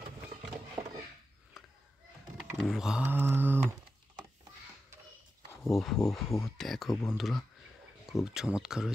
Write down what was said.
Wow, হো হো হো, দেখো বন্ধুরা, খুব চমৎকার।